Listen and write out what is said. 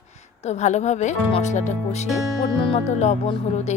তো ভালোভাবে মশলাটা কষিয়ে পরিমাণ মতো লবণ, হলুদ।